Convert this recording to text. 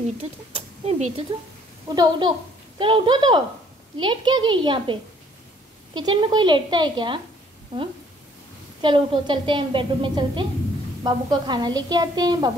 बीटू तो, बीटू तो, उठो उठो, चलो उठो। तो लेट क्या गई यहाँ पे? किचन में कोई लेटता है क्या? चलो उठो, चलते हैं बेडरूम में चलते हैं, बाबू का खाना लेके आते हैं। बाबू।